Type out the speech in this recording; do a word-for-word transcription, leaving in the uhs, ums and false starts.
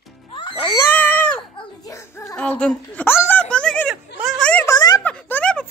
Allah! Alacağım. Aldın. Allah bana geliyor. Hayır bana yapma. Bana yapma.